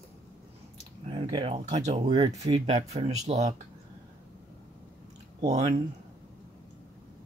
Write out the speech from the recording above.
I get all kinds of weird feedback from this lock. 1.